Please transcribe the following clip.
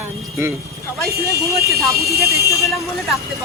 হুম। সবাই শুয়ে ঘুমোচ্ছে, ধাপুদিকে দেখতে পেলাম বলে ডাকতে।